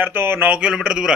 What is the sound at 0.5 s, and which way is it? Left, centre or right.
Speech, centre.